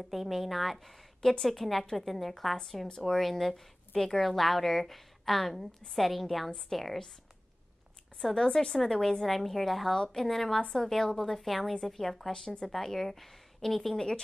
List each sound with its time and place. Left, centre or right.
0.0 s a woman's voice: centre
2.5 s a woman's voice: centre
8.2 s a woman's voice: centre
11.3 s a woman's voice: centre
12.3 s speech: left
12.6 s a woman's voice: centre
13.9 s speech: left